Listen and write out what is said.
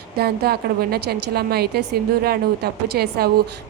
దాంతో అక్కడ ఉన్న చంచలమ్మ అయితే సింధూర నువ్వు తప్పు చేశావు.